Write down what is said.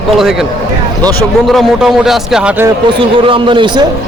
ভালো থাকেন। দর্শক বন্ধুরা, মোটামুটি আজকে হাটে প্রচুর গরু আমদানি হয়েছে।